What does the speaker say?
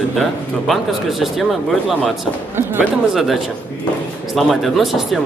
Да, то банковская система будет ломаться. В этом и задача. Сломать одну систему.